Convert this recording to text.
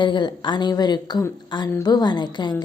அனைவருக்கும் அன்பு வணக்கங்கள்.